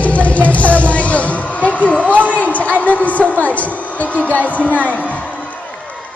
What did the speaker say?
Jumpa lagi. Assalamualaikum. Thank you. Orange, I love you so much. Thank you guys. Good night.